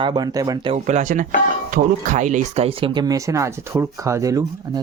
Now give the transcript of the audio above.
બનતે બનતે હું પેલા છે ને થોડુંક ખાઈ લઈશ ગાઈસ, કેમ કે મેં છે ને આજે થોડુંક ખાધેલું અને.